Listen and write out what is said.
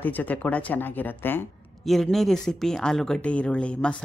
ಜೊತೆ ಕೂಡ ಚೆನ್ನಾಗಿರುತ್ತೆ. ಎರಡನೇ ರೆಸಿಪಿ ಆಲೂಗಡ್ಡೆ ಈರುಳ್ಳಿ ಮಸಾಲೆ.